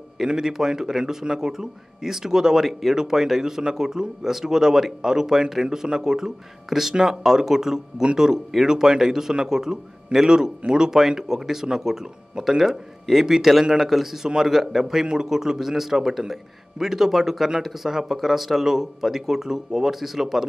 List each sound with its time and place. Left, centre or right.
0.4 s speech: centre
2.6 s speech: centre
3.0 s speech: centre